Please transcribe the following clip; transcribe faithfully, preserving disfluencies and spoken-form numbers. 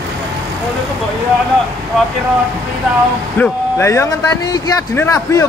Ngono iku mbok iya ana roti-roti ta. Lho, lah ya ngenteni iki adine rabi ya.